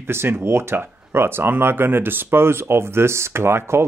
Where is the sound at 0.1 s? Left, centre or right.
Right.